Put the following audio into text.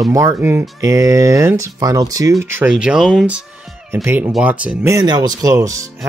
Martin, and final two, Tre Jones and Peyton Watson. Man, that was close.